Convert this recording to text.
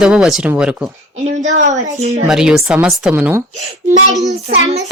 వచనం వరకు. 8వ వచనం. మరియు సమస్తమును మరియు.